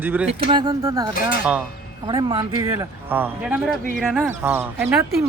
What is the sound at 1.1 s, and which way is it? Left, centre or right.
Speech, left.